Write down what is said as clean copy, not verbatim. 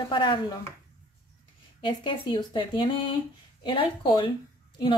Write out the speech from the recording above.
Prepararlo es que si usted tiene el alcohol y no